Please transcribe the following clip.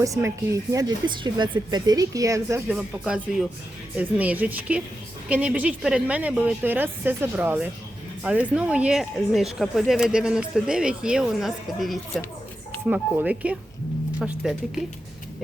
8 квітня 2025 рік. Я, як завжди, вам показую знижечки. Тільки не біжіть перед мене, бо ви той раз все забрали. Але знову є знижка по 9,99 є у нас, подивіться, смаколики, паштетики.